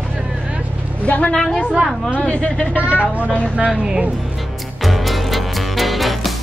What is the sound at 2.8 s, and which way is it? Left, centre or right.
Speech, right.